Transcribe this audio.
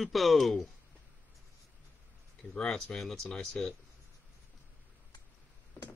Lupo. Congrats, man. That's a nice hit.